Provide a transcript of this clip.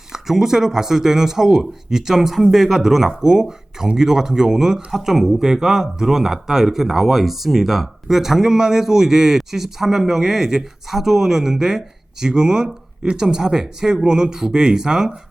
종부세를 봤을 때는 서울 2.3배가 늘어났고 경기도 같은 경우는 4.5배가 늘어났다 이렇게 나와 있습니다. 근데 작년만 해도 이제 74만 명에 이제 4조 원이었는데 지금은 1.4배, 세액으로는 2배 이상